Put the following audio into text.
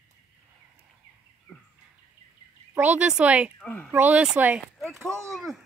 Roll this way. Roll this way. It's cold.